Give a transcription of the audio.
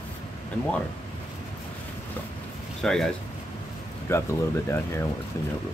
And water. So, sorry guys, I dropped a little bit down here. I want to clean it up real